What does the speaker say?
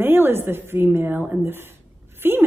Male is the female and the female.